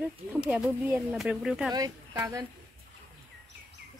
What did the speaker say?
थाम्फैयाबो Berla brave ब्रेवथार। गागोन।